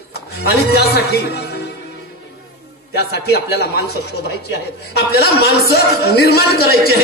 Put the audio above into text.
आणि त्यासाठी आपल्याला माणसं शोधायची आहेत, आपल्याला माणसं निर्माण करायची आहेत.